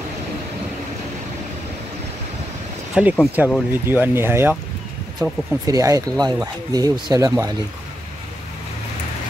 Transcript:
خليكم تتابعوا الفيديو على النهاية. أترككم في رعاية الله وحفظه، والسلام عليكم.